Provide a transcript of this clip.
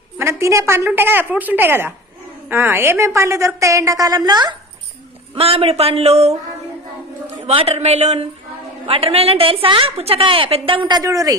మనం తినే పండ్లు ఉంటాయి కదా, ఫ్రూట్స్ ఉంటాయి కదా. ఏమేం పండ్లు దొరుకుతాయి ఎండాకాలంలో? మామిడి పండ్లు, water melon. Water melon అంటే తెలుసా? పుచ్చకాయ పెద్దగా ఉంటుంది చూడుర్రి.